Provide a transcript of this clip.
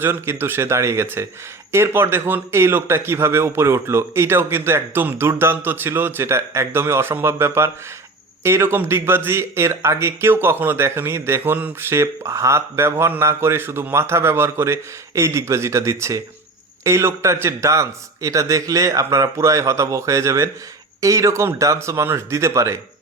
কিন্তু সে দাঁড়িয়ে গেছে। এরপর দেখুন এই লোকটা কিভাবে উপরে উঠলো, এইটাও কিন্তু একদম দুর্দান্ত ছিল, যেটা একদমই অসম্ভব ব্যাপার। এইরকম ডিগবাজি এর আগে কেউ কখনো দেখেনি। দেখুন সে হাত ব্যবহার না করে শুধু মাথা ব্যবহার করে এই ডিগবাজিটা দিচ্ছে। এই লোকটার যে ডান্স, এটা দেখলে আপনারা পুরাই হতবাক হয়ে যাবেন। এই রকম ডান্স মানুষ দিতে পারে।